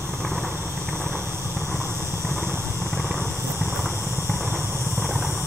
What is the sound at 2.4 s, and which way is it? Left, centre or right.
Vehicle, right.